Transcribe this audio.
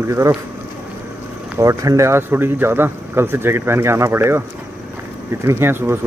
की तरफ। और ठंड है आज थोड़ी सी ज़्यादा, कल से जैकेट पहन के आना पड़ेगा। इतनी है सुबह सुबह।